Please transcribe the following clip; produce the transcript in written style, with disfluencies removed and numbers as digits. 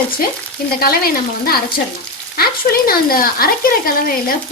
வச்சு இந்த கலவையை நம்ம வந்து அரைச்சிடலாம். ஆக்சுவலி நான் அந்த அரைக்கிற கலவையில